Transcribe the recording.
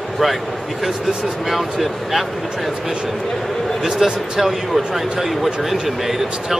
Right, because this is mounted after the transmission, this doesn't tell you or try and tell you what your engine made. It's telling